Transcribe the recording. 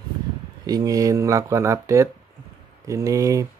Ingin melakukan update, ini.